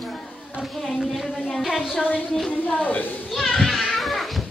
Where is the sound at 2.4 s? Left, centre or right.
Left.